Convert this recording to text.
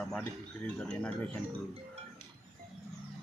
Body freezer ఇనాగ్రేషన్కు.